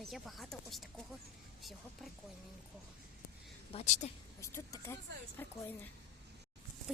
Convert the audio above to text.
Є багато ось такого всього прикольненького. Бачите, ось тут таке прикольне.